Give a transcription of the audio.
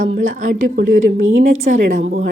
നമ്മൾ അടിപൊളി ഒരു മീനച്ചാർ ഇടാൻ പോവാണ്.